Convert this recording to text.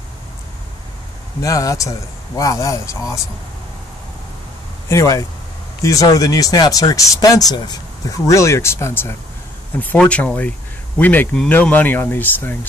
No, that's a, wow, that is awesome. Anyway, these are the new snaps. They're expensive. They're really expensive. Unfortunately, we make no money on these things.